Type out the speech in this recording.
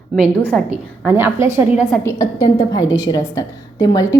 मेंदूसाठी आणि आपल्या शरीरासाठी अत्यंत फायदेशीर असतात. ते मल्टी.